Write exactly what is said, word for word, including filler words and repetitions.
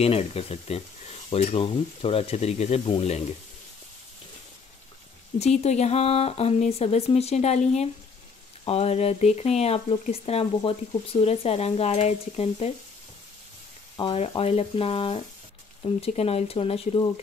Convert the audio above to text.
Add कर सकते हैं और इसको हम थोड़ा अच्छे तरीके से भून लेंगे। जी तो यहाँ हमने सब्ज़ मिर्चें डाली हैं और देख रहे हैं आप लोग किस तरह बहुत ही खूबसूरत सा रंग आ रहा है चिकन पर और ऑयल अपना चिकन ऑयल छोड़ना शुरू हो गया।